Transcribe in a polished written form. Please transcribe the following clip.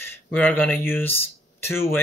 We are going to use two